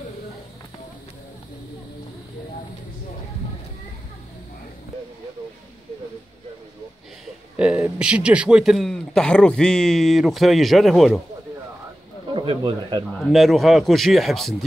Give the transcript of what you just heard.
Bac yeǧǧa cwayt n ttaḥarruk di rweqt-a yeǧǧa niɣ walu? Ruxa yemmut lḥal. Nna ruxa kulci ḥebsen.